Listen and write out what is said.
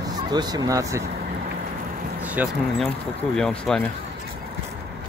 117. Сейчас мы на нем поплывем с вами.